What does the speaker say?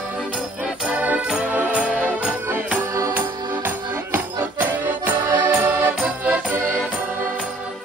(no speech)